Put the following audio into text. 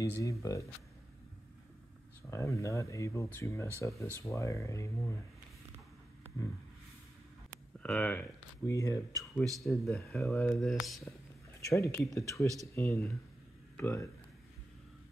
Easy, but so I'm not able to mess up this wire anymore. All right, we have twisted the hell out of this. I tried to keep the twist in, but